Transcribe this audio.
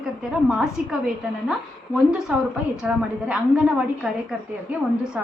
ಕಾರ್ಯಕರ್ತೆಯರ ಮಾಸಿಕ ವೇತನನ 1,000 ರೂಪಾಯಿ ಹೆಚ್ಚಳ ಮಾಡಿದ್ದಾರೆ. ಅಂಗನವಾಡಿ ಕಾರ್ಯಕರ್ತೆಯರಿಗೆ 1,000.